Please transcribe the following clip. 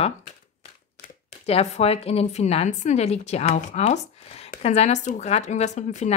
Der Erfolg in den Finanzen, der liegt hier auch aus. Kann sein, dass du gerade irgendwas mit dem